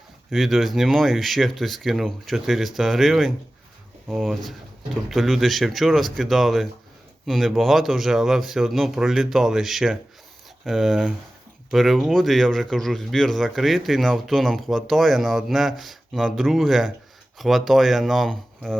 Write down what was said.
Відео знімаю, ще хтось скинув 400 гривень. От. Тобто люди ще вчора скидали, ну, небагато вже, але все одно пролітали ще переводи. Я вже кажу, збір закритий, на авто нам хватає, на одне, на друге хватає нам.